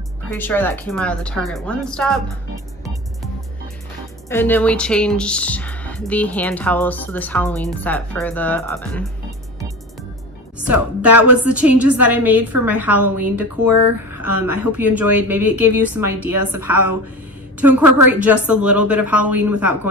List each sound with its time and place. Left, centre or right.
0.4 s a woman's voice: centre
4.3 s a woman's voice: centre
10.7 s a woman's voice: centre
13.7 s speech: right
14.2 s a woman's voice: centre
17.6 s a woman's voice: centre